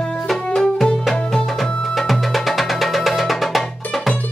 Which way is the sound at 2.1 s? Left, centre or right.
Centre.